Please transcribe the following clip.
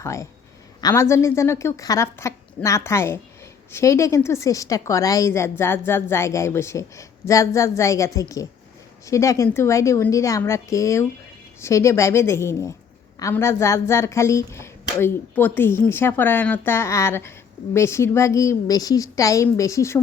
হয়, আমার জন্য যেন কেউ খারাপ না থাকে, সেইটা কিন্তু চেষ্টা করাই যায় যার যার জায়গায় বসে, যার যার জায়গা থেকে। সেটা কিন্তু বাইরে বন্দিরা আমরা কেউ সেইটা ভেবে দেখিনি। আমরা যার যার খালি ওই প্রতিহিংসা পরায়ণতা আর বেশিরভাগই বেশি টাইম বেশি সময়।